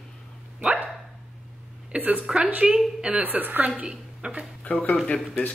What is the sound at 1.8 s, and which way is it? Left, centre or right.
Speech, right.